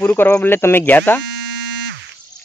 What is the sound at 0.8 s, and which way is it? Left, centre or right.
Speech, left.